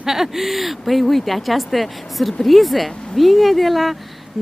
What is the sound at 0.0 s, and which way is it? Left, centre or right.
Speech, centre.